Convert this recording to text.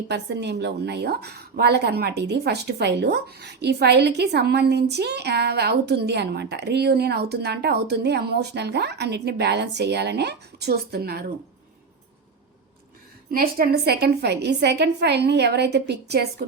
Person నేమ్లో ఉన్నాయో వాళ్ళకనమాట ఇది first file. ఈ ఫైల్కి సంబంధించి అవుతుంది అనమాట. రీయూనియన్ అవుతుందంటే అవుతుంది. ఎమోషనల్గా అన్నిటిని బ్యాలెన్స్ చేయాలనే చూస్తున్నారు. Next and second file. ఈ సెకండ్ ఫైల్ని ఎవరైతే పిక్ చేసుకున్నారో.